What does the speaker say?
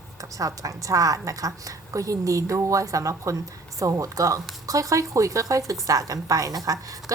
กับชาวต่างชาตินะคะ ก็ยินดีด้วยสำหรับคนโสดก็ค่อยๆคุยค่อยๆศึกษากันไปนะคะก็